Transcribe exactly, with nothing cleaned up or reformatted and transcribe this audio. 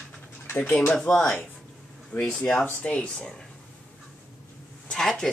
The Game of Life, Breezy Off Station. Tetris.